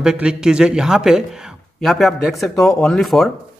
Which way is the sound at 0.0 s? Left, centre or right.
Centre.